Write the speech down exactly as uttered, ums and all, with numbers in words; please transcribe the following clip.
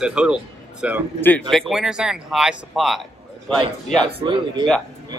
Said HODL. So, dude, Bitcoiners are in high supply. Like, yeah, absolutely, dude. Yeah.